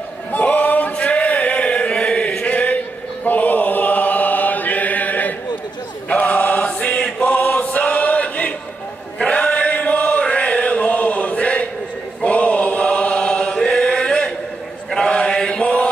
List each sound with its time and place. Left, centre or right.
0.3 s chant: left
7.6 s choir: left
9.2 s chant: left
12.2 s choir: left
14.9 s chant: centre